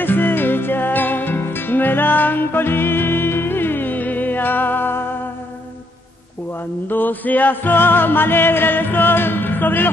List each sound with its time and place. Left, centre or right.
0.0 s music: left
6.9 s music: left